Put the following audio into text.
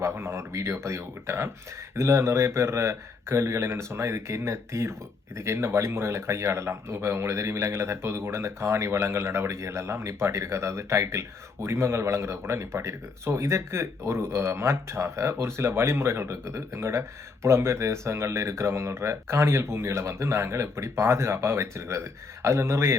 நான் ஒரு வீடியோ பதிவு விட்டேன். இதில் நிறைய பேர் கேள்விகள் என்னென்னு சொன்னால், இதுக்கு என்ன தீர்வு, இதுக்கு என்ன வழிமுறைகளை கையாளலாம். இப்போ உங்களுக்கு தெரியும், இலங்கையில் தற்போது கூட இந்த காணி வளங்கள் நடவடிக்கைகள் எல்லாம் நிப்பாட்டியிருக்கு. அதாவது டைட்டில் உரிமங்கள் வழங்குறது கூட நிப்பாட்டியிருக்கு. ஸோ இதற்கு ஒரு மாற்றாக ஒரு சில வழிமுறைகள் இருக்குது. எங்களோட புலம்பெயர் தேசங்களில் இருக்கிறவங்கள காணிகள் பூமிகளை வந்து நாங்கள் எப்படி பாதுகாப்பாக வச்சிருக்கிறது, அதில் நிறைய.